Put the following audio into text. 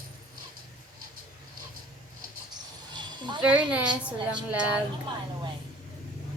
In fairness, walang lag.